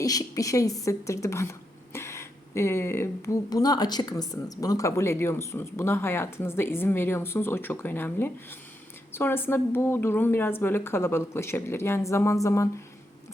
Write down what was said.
Değişik bir şey hissettirdi bana. Buna açık mısınız? Bunu kabul ediyor musunuz? Buna hayatınızda izin veriyor musunuz? O çok önemli. Sonrasında bu durum biraz böyle kalabalıklaşabilir. Yani zaman zaman.